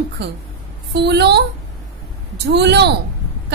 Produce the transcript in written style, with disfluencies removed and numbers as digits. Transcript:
फूलों झूलों।